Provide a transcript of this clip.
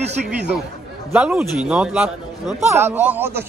Licznych widzów. Dla ludzi, no dla... No tak. No.